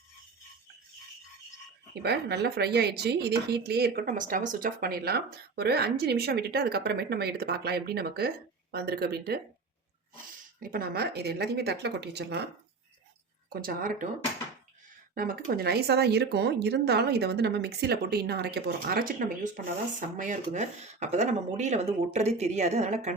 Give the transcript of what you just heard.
இப்போ நல்லா ஃப்ரை ஆயிடுச்சு. இதே ஹீட்லேயே இருக்கட்டும். நம்ம ஸ்டவ்வை சுவிச் ஆஃப் பண்ணிடலாம். ஒரு 5 நிமிஷம் விட்டுட்டு அதுக்கப்புறமேட்டு நம்ம எடுத்து பார்க்கலாம் எப்படி நமக்கு வந்திருக்கு அப்படின்ட்டு. இப்போ நாம் இது எல்லாத்தையுமே தட்டில் கொட்டி வச்சிடலாம். கொஞ்சம் ஆறட்டும். நமக்கு கொஞ்சம் நைஸாக தான் இருக்கும். இருந்தாலும் இதை வந்து நம்ம மிக்சியில் போட்டு இன்னும் அரைக்க போகிறோம். அரைச்சிட்டு நம்ம யூஸ் பண்ணால் தான் செம்மையாக இருக்குங்க. அப்போ தான் நம்ம முடியில் வந்து ஒட்டுறதே தெரியாது. அதனால்.